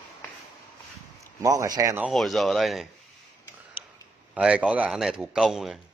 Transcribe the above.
Móc cái xe nó hồi giờ đây này. Đây có cả cái này thủ công này.